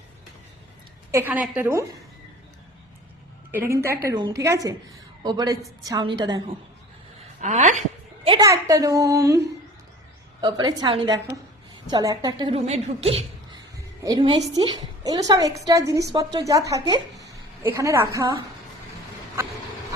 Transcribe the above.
এখানে একটা রুম, এটা কিন্তু একটা রুম, ঠিক আছে? ওপরে ছাউনিটা দেখো। আর এটা একটা রুম, ওপরে ছাউনি দেখো। চলো একটা একটা রুমে ঢুকি। এই রুমে এসেছি, এগুলো সব এক্সট্রা জিনিসপত্র যা থাকে এখানে রাখা।